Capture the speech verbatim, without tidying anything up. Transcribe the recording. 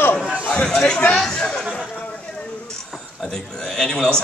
I, I, I think anyone else.